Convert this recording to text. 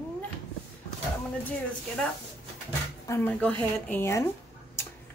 What I'm going to do is get up. I'm going to go ahead and